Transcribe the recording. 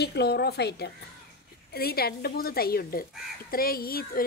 ഈ ക്ലോറോഫൈറ്റം ഇത് ഈ 2-3 തൈയുണ്ട്. ഇത്രയും ഈ ഒരു